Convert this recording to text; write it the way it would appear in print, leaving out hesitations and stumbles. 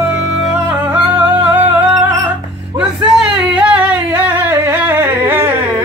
No say.